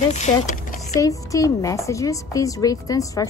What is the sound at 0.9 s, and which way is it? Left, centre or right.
A woman's voice, centre.